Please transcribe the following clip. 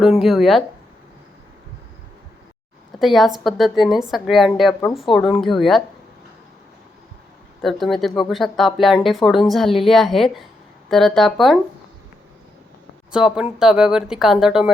फोडून घेऊयात. आता याच पद्धतीने सगळे अंडे आपण फोडून घेऊयात. तर तुम्ही ते बघू शकता, आपले अंडे फोडून झालेले आहेत. तर आता आपण जो आपण तव्यावरती कांदा टोमॅटो.